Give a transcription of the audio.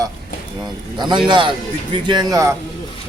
ఘనంగా దిగ్విజయంగా.